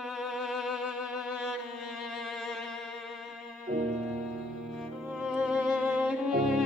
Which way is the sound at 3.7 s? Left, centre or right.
Right.